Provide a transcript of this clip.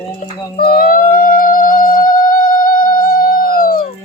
Om Ganga.